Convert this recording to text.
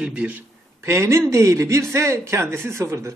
1. P'nin değili 1 ise kendisi 0'dır.